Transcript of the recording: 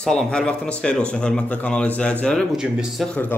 Salam, hər vaxtınız xeyir olsun, hörmətli kanal izləyiciləri. Bu gün biz sizə Xırdalan.